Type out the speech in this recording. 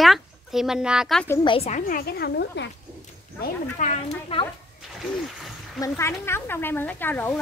Thì mình có chuẩn bị sẵn hai cái thau nước nè để mình pha nước nóng. Mình pha nước nóng trong đây mình có cho rượu.